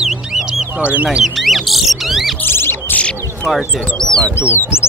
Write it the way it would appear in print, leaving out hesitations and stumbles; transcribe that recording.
49. 40. 42.